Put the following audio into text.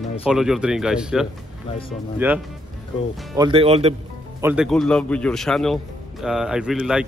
Follow your dream, guys. Yeah. Nice one, man. Yeah. Cool. All the good luck with your channel. I really like.